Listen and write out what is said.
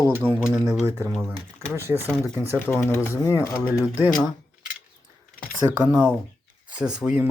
Холодом вони не витримали. Коротше, я сам до кінця того не розумію, але людина, це канал все своїми.